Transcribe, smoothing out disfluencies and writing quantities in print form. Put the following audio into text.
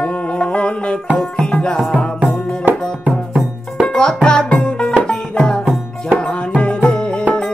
মন ফকিরা মনের কথা, কথা গুরুজিরা জানে রে।